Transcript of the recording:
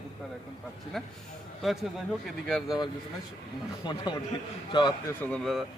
আর এখন পাচ্ছি না। তো আচ্ছা, যাই হোক, এদিকে আর যাওয়ার কিছু নাই, মোটামুটি সব আত্মীয় স্বজনরা।